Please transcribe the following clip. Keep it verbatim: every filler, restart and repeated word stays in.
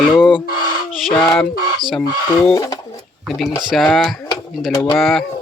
Walo, siyam, sampu, labing isa, labing dalawa.